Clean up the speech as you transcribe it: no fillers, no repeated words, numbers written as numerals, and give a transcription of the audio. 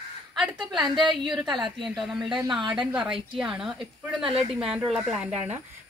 അടുത്ത പ്ലാന്റ് ഈ ഒരു കലാത്തിയ കേട്ടോ. നമ്മളുടെ നാടൻ വെറൈറ്റി ആണ്. എപ്പോഴും നല്ല ഡിമാൻഡുള്ള പ്ലാന്റ് ആണ്.